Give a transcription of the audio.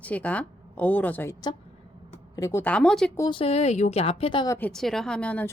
배치가 어우러져 있죠. 그리고 나머지 꽃을 여기 앞에다가 배치를 하면은.